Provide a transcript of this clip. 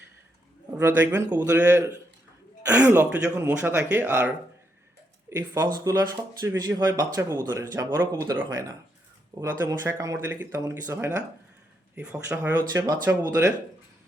আপনারা দেখবেন কবুতরের লফটে যখন মশা থাকে, আর এই ফক্সগুলো সবচেয়ে বেশি হয় বাচ্চা কবুতরের, যা বড় কবুতরের হয় না। ওগুলাতে মশায় কামড় দিলে কি তেমন কিছু হয় না। এই ফক্সটা হয় হচ্ছে বাচ্চা কবুতরের।